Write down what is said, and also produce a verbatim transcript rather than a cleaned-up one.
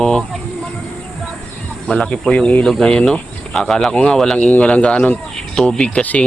Malaki po yung ilog ngayon, no? Akala ko nga walang walang gaanong tubig kasi.